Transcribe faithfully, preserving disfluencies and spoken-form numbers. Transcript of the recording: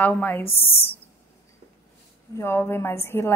Mais jovem, mais relax.